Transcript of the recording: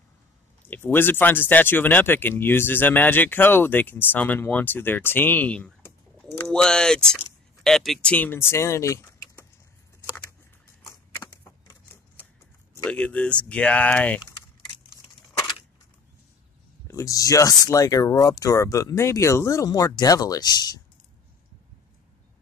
If a wizard finds a statue of an epic and uses a magic code, they can summon one to their team. What? Epic Team Insanity. Look at this guy. It looks just like Eruptor, but maybe a little more devilish.